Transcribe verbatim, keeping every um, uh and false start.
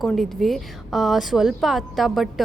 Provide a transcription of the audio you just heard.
ಕೊಂಡಿದ್ವಿ. ಸ್ವಲ್ಪ ಹತ್ತ ಬಟ್.